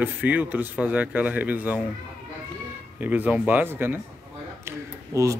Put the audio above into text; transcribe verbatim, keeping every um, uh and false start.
Filtros, fazer aquela revisão, revisão básica, né? Os